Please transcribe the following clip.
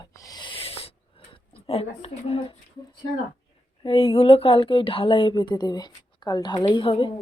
এইগুলো কালকে ওই ঢালাইয়ে পেতে দেবে, কাল ঢালাই হবে।